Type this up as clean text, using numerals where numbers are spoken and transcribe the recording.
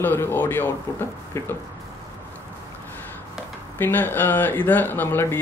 ഒരു audio output കിട്ടും. പിന്നെ ഇത് നമ്മൾ